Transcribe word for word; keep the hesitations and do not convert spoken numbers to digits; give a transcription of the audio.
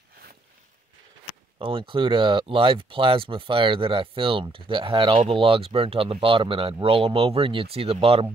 I'll include a live plasma fire that I filmed that had all the logs burnt on the bottom, and I'd roll them over and you'd see the bottom.